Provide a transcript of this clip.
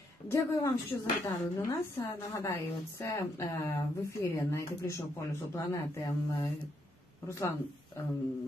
Дякую вам, що завітали до нас. Нагадаю, це в ефірі найтеплішого полюсу планети Руслан.